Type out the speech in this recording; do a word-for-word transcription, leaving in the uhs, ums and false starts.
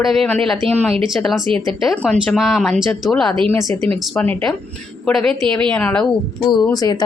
கூடவே வந்து எல்லாத்தையும் இடித்ததெல்லாம் சேர்த்துட்டு கொஞ்சமாக மஞ்சத்தூள் அதையுமே சேர்த்து மிக்ஸ் பண்ணிவிட்டு கூடவே தேவையான அளவு உப்பும் சேர்த்து.